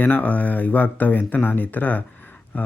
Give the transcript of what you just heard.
ಏನೋ ಇವಾಗ್ತವೆ ಅಂತ ನಾನು ಈ ಥರ.